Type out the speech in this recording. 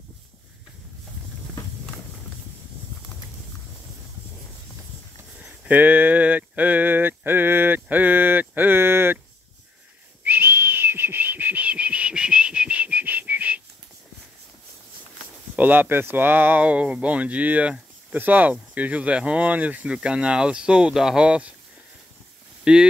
Olá pessoal, bom dia. Pessoal, aqui é José Rones do canal Sou da Roça. E